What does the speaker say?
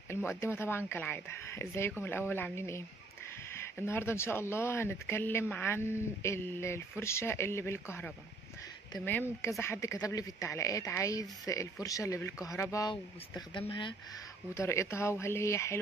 المقدمة طبعا كالعادة. ازيكم الأول، عاملين إيه؟ النهاردة ان شاء الله هنتكلم عن الفرشة اللي بالكهرباء. تمام، كذا حد كتب لي في التعليقات عايز الفرشة اللي بالكهرباء واستخدامها وطريقتها وهل هي حلوة.